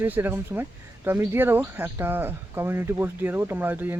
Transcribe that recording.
সেরকম সময় তো আমি দিয়ে দেবো, একটা কমিউনিটি পোস্ট দিয়ে দেবো, তোমরা হয়তো জেনে।